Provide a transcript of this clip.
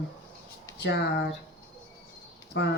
4, 5.